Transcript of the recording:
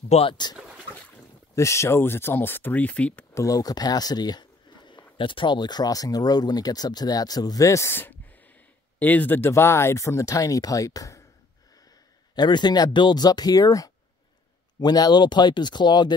But this shows it's almost 3 feet below capacity. That's probably crossing the road when it gets up to that. So this is the divide from the tiny pipe. Everything that builds up here, when that little pipe is clogged,